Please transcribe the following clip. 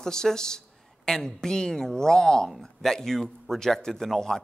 Hypothesis and being wrong that you rejected the null hypothesis.